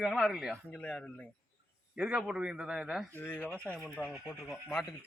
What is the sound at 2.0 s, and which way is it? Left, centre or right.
A man's voice, centre.